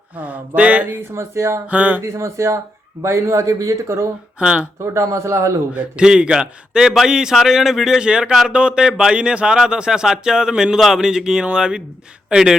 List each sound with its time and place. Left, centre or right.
0.2 s mantra: right
0.9 s speech: right
1.6 s mantra: right
2.1 s speech: right
4.4 s speech: centre
4.9 s speech: right
5.7 s speech: centre